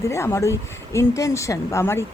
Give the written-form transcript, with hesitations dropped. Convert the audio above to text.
ধীরে আমার ওই ইন্টেনশন বা আমার।